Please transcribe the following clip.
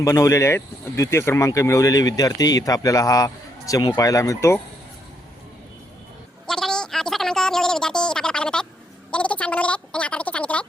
बनवलेले आहेत. द्वितीय क्रमांक मिळवलेले विद्यार्थी, इथं आपल्याला हा चमू पाहायला मिळतो. या ठिकाणी तिसरा क्रमांक मिळवलेले विद्यार्थी इथं आपल्याला पाहायला मिळत आहेत. त्यांनी देखील छान बनवलेले आहेत. त्यांनी आकार देखील छान घेतलेला आहे.